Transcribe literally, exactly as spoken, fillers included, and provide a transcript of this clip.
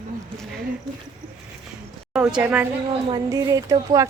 બહુચર માતાના મંદિરે તો.